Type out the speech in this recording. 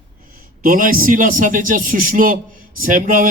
Dolayısıyla sadece suçlu Semra ve